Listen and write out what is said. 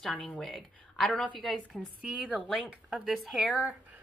Stunning wig. I don't know if you guys can see the length of this hair.